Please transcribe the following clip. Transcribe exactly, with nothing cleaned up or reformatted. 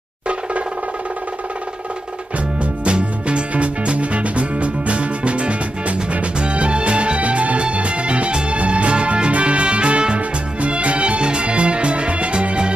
(no speech)